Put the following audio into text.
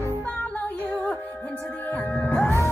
Follow you into the unknown.